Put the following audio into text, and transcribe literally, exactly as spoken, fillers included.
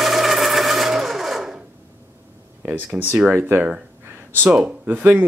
You guys can see right there. So, the thing